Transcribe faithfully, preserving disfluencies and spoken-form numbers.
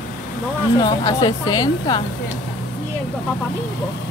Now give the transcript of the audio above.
No, a No, a sesenta. Sí, el papamingo.